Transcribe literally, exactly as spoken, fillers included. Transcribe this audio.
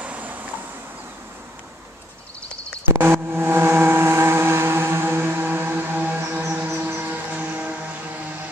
(no speech)